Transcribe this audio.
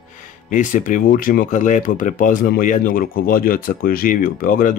Mi se privučimo kad lepo prepoznamo jednog rukovodioca koji živi u Beogradu.